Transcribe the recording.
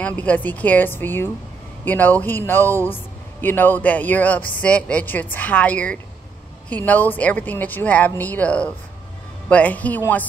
Because he cares for you. You know, he knows, you know, that you're upset, that you're tired. He knows everything that you have need of. But he wants